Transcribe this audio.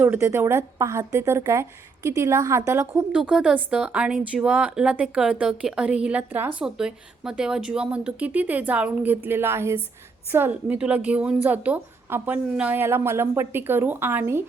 जोडते. तेवढ्यात पाहते तर काय की तिला हाताला खूप दुखत असतं आणि जीवाला ते कळतं की अरे हिला त्रास होतोय. मग तेव्हा जीवा म्हणतो, किती ते जाळून घेतलेलं आहेस, चल मी तुला घेऊन जातो, आपण याला मलमपट्टी करू आणि.